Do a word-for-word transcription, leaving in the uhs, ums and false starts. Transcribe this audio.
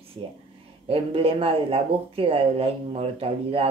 Emblema de la búsqueda de la inmortalidad.